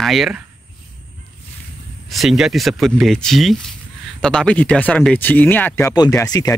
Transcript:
Air, sehingga disebut beji. Tetapi di dasar beji ini ada pondasi dari